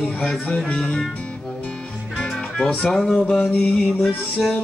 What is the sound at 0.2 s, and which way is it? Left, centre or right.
Music, centre.